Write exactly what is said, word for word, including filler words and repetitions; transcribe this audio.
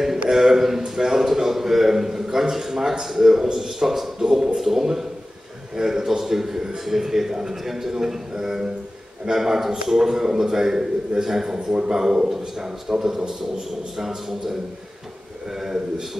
En um, wij hadden toen ook um, een krantje gemaakt, uh, Onze stad erop of eronder. Uh, dat was natuurlijk gerefereerd aan de tramtunnel. Um, en wij maakten ons zorgen, omdat wij, wij zijn van voortbouwen op de bestaande stad. Dat was onze ontstaansgrond. En uh, dus